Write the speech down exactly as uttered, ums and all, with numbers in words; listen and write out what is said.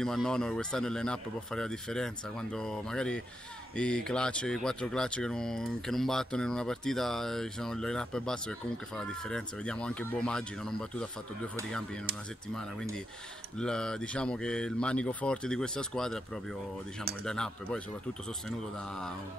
Al nono quest'anno il line-up può fare la differenza, quando magari i clutch, i quattro clutch che non, che non battono in una partita, diciamo, il line-up è basso che comunque fa la differenza. Vediamo anche Bomaggi, non battuto, ha fatto due fuoricampi in una settimana, quindi il, diciamo che il manico forte di questa squadra è proprio, diciamo, il line-up, poi soprattutto sostenuto da